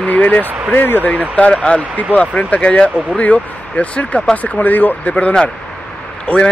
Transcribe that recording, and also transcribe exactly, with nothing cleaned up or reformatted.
Niveles previos de bienestar al tipo de afrenta que haya ocurrido, el ser capaces, como le digo, de perdonar. Obviamente.